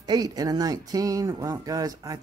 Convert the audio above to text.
8 and a 19. Well, guys, I